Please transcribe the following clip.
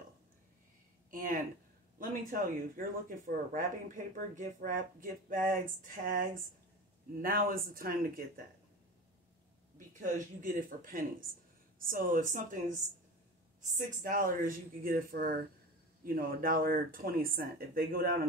And let me tell you, if you're looking for wrapping paper, gift wrap, gift bags, tags, now is the time to get that because you get it for pennies. So if something's $6, you could get it for, you know, $1.20. If they go down to